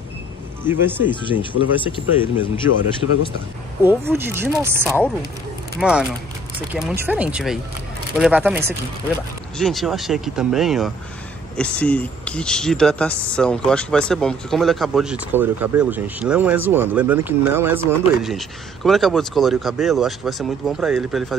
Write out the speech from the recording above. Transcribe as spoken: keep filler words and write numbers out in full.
E vai ser isso, gente. Vou levar esse aqui pra ele mesmo, de Oreo. Acho que ele vai gostar. Ovo de dinossauro? Mano, isso aqui é muito diferente, velho. Vou levar também isso aqui, vou levar. Gente, eu achei aqui também, ó, esse kit de hidratação, que eu acho que vai ser bom, porque como ele acabou de descolorir o cabelo, gente, não é zoando. Lembrando que não é zoando ele, gente. Como ele acabou de descolorir o cabelo, eu acho que vai ser muito bom pra ele, pra ele fazer.